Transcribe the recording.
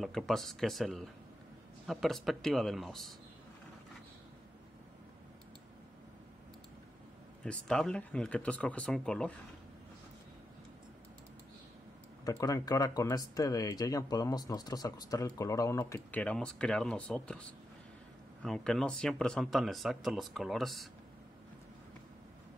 Lo que pasa es que es la perspectiva del mouse. Estable, en el que tú escoges un color. Recuerden que ahora con este de Giant podemos nosotros ajustar el color a uno que queramos crear nosotros. Aunque no siempre son tan exactos los colores.